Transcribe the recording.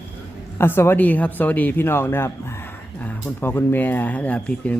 สวัสดีครับ สวัสดีพี่น้องนะครับ คุณพ่อคุณแม่นะครับ พี่